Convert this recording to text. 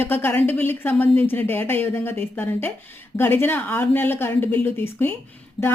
యొక్క కరెంటు బిల్లుకి సంబంధించిన డేటా ఏ విధంగా తీస్తారంటే గడిచిన 6 నెలల కరెంటు బిల్లు తీసుకుని.